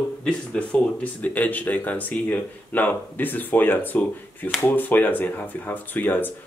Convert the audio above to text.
This is the fold, this is the edge that you can see here. Now this is 4 yards, so if you fold 4 yards in half, you have 2 yards.